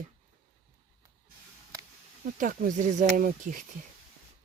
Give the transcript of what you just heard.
Отак ми зрізаємо кігті.